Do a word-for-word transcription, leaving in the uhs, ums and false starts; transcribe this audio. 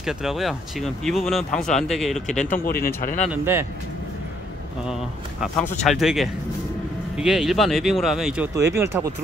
시켰더라고요. 지금 이 부분은 방수 안 되게 이렇게 랜턴 고리는 잘 해놨는데, 어, 아, 방수 잘 되게, 이게 일반 webbing으로 하면 이쪽 또 webbing을 타고 들어.